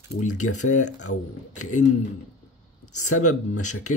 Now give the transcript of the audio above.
والجفاء، أو كأن سبب مشاكل.